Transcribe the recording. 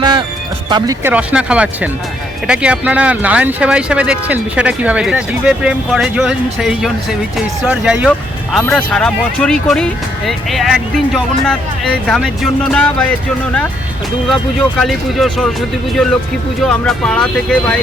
আপনারা পাবলিককে রসনা খাওয়াচ্ছেন, এটা কি আপনারা নারায়ণ সেবা হিসেবে দেখছেন? বিষয়টা কিভাবে দেখছেন? এটা জীবে প্রেম করে জন সেই জন সেবিছে ঈশ্বর। যাই হোক, আমরা সারা বছরই করি, একদিন জগন্নাথ এই ধামের জন্য না বা এর জন্য না, দুর্গা পুজো, কালী পুজো, সরস্বতী পুজো, লক্ষ্মী পুজো আমরা পাড়া থেকে বা।